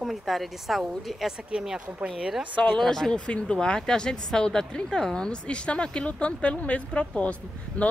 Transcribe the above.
Comunitária de Saúde, essa aqui é minha companheira. Solange Rufino Duarte, agente de saúde há 30 anos, estamos aqui lutando pelo mesmo propósito.